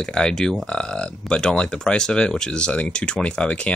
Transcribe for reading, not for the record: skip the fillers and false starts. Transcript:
I do, but don't like the price of it, which is I think $2.25 a can.